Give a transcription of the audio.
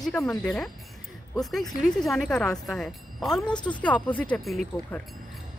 जी का मंदिर है, उसका एक सीढ़ी से जाने का रास्ता है, ऑलमोस्ट उसके ऑपोजिट है पीली पोखर।